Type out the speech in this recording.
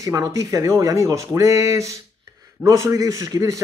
Noticia de hoy, amigos culés. No os olvidéis suscribirse.